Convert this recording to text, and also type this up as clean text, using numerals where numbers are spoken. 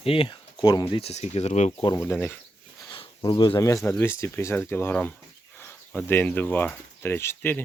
І корму, дивіться, скільки зробив корму для них. Робив заміс на 250 кг. 1, 2, 3, 4.